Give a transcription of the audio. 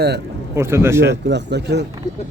Ortadaşı. Yok, bırak.